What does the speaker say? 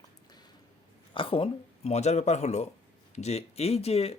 এখন মজার ব্যাপার হলো যে এই যে